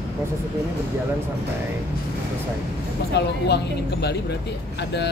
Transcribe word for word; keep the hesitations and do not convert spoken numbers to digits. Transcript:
Proses hukum ini berjalan sampai selesai. Bang, kalau uang ingin kembali berarti ada.